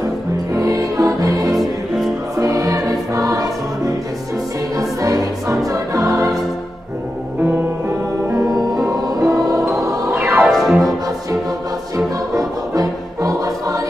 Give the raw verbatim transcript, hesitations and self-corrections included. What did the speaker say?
Ring-a-ling, spirits bright, it is to sing a sleighing song tonight. Jingle bells, jingle bells, jingle all the way. Oh, what fun.